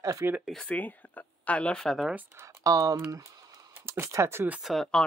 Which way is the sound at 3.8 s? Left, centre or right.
Right.